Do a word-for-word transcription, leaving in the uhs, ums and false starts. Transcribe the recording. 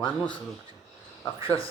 ભગવાનનું સ્વરૂપ છે. અક્ષર.